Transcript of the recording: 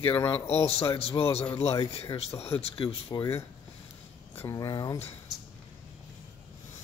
Get around all sides as well as I would like. Here's the hood scoops for you. Come around.